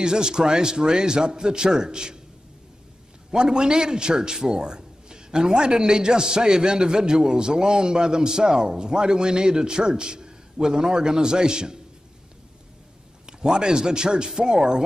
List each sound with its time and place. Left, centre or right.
0.0 s a man's voice: centre
3.3 s a man's voice: right
13.3 s a man's voice: centre